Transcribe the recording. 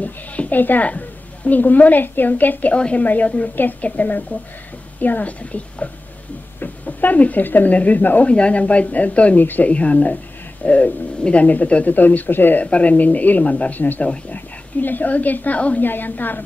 Ei saa, niin kuin monesti on kesken ohjelman joutunut keskeyttämään, kun jalasta tikku. Tarvitseeko tämmöinen ryhmä ohjaajan vai toimiiko se ihan, mitä mieltä te olette, toimisiko se paremmin ilman varsinaista ohjaajaa? Kyllä se oikeastaan ohjaajan tarvitsee.